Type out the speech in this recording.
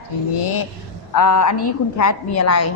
ทีนี้อันนี้คุณแคทมีอะไร